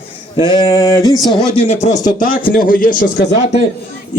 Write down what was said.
Він сьогодні не просто так, в нього є що сказати.